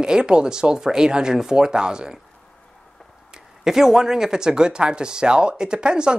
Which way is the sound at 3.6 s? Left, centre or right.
Centre.